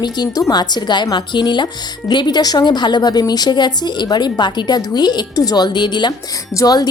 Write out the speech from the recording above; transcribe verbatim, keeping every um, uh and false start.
কিন্তু মাছের গায়ে মাখিয়ে নিলাম। গ্রেভিটার সঙ্গে ভালোভাবে মিশে গেছে। এবারে বাটিটা ধুয়ে একটু জল দিয়ে দিলাম। জল।